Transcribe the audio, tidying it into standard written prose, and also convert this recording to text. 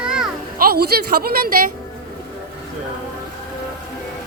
어, 우진 잡으면 돼.